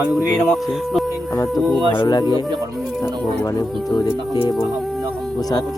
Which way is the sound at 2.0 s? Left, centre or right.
Left.